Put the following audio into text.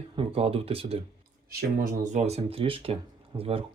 Викладувати сюди. Ще можна зовсім трішки зверху.